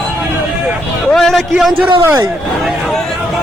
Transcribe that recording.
ও, এটা কি আনছো রে ভাই?